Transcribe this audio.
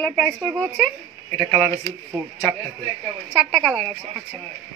Price পড়বে হচ্ছে, এটা কালার আছে 4, চারটা করে, চারটা কালার আছে। আচ্ছা।